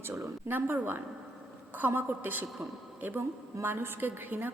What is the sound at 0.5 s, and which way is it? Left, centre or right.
A woman's voice, right.